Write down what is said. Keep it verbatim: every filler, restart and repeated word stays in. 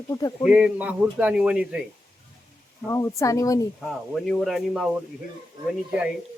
कुठं? हे माहूरचं आणि वणीचं आहे. माहूरचं आणि वणी. हा, वणीवर आणि माहूर ही वणीची आहे.